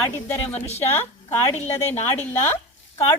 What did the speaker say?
ಕಾಡಿದ್ದರೆ ಮನುಷ್ಯ, ಕಾಡಿಲ್ಲದೆ ನಾಡಿಲ್ಲ. ಕಾಡು.